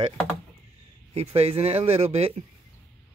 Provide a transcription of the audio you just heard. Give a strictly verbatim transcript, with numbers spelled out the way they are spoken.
He plays in it a little bit.